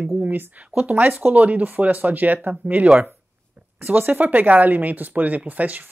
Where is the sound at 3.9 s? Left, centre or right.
Right.